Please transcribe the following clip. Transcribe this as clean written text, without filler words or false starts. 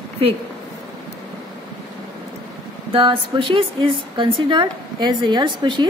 Fig. The species is considered as a rare species.